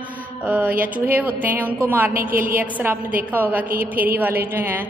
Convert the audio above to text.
या चूहे होते हैं उनको मारने के लिए अक्सर आपने देखा होगा कि ये फेरी वाले जो हैं।